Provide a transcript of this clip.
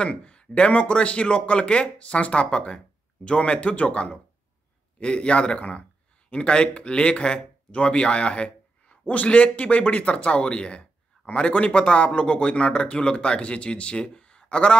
Democracy local के संस्थापक हैं जो मैथ्यू जोकालो, ये याद रखना। इनका एक लेख है जो अभी आया है, उस लेख की भाई बड़ी चर्चा हो रही है। हमारे को नहीं पता आप लोगों को इतना डर क्यों लगता है किसी चीज़ से। अगर।